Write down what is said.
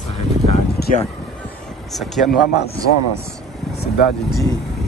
Essa realidade aqui, ó. Isso aqui é no Amazonas, cidade de